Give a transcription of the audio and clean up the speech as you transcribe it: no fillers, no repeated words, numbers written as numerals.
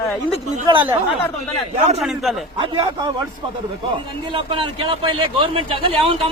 ಹಿಂದಕ್ಕೆ ನಿಂತ್ಕೊಳ್ಳಲ್ಲ, ಮಾತಾಡ್ತಾ ನಿಂತ್ಕೊಳ್ಳಿ. ಅದ್ಯಾಕ ವರ್ಡ್ಸ್ ಮಾತಾಡ್ಬೇಕು? ಅಂದಿಲ್ಲಪ್ಪ ನಾನು, ಕೇಳಪ್ಪ, ಇಲ್ಲಿ ಗೌರ್ಮೆಂಟ್ ಜಾಗದಲ್ಲಿ ಯಾವ.